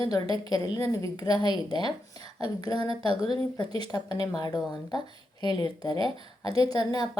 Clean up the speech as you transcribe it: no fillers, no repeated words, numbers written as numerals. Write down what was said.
ದೊಡ್ಡ ಕೆರೆಯಲ್ಲಿ ನನ್ನ ವಿಗ್ರಹ ಇದೆ, ಆ ವಿಗ್ರಹನ ತೆಗೆದು ನೀನು ಪ್ರತಿಷ್ಠಾಪನೆ ಮಾಡು ಅಂತ ಹೇಳಿರ್ತಾರೆ. ಅದೇ ಥರನೇ ಆ.